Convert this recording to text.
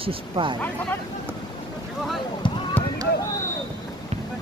Sipai.